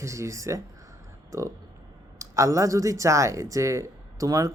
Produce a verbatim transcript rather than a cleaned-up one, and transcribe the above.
শেষ হয়েছে। তো আল্লাহ যদি চায় যে তোমার।